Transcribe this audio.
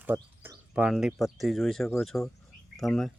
પાનની પત્તી જોઈ શકો છો તમે.